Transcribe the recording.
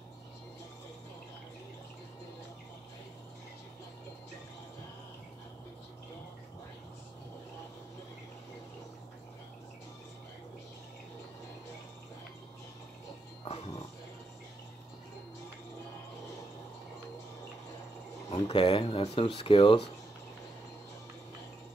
Okay, that's some skills.